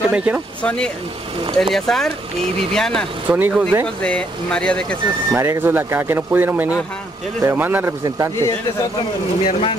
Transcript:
¿Qué me dijeron? Son Eleazar y Viviana. ¿Son hijos de María de Jesús. María Jesús, la que no pudieron venir. Ajá. Pero mandan representantes. Sí, este es otro, mi hermano.